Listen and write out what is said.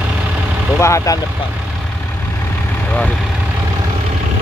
Tuu vähän tänne päin.